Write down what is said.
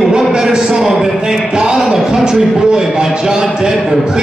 What better song than Thank God I'm a Country Boy by John Denver.